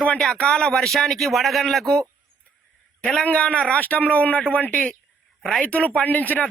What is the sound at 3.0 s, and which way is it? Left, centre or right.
Speech, left.